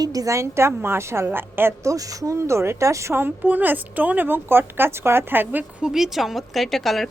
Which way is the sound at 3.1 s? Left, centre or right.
Right.